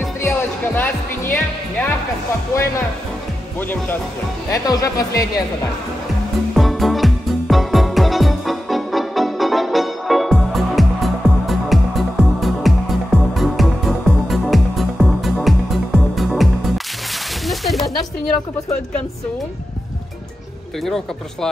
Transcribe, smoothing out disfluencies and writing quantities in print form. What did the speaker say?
Стрелочка на спине, мягко, спокойно. Будем сейчас делать. Это уже последнее задание. Ну что, ребят, наша тренировка подходит к концу. Тренировка прошла.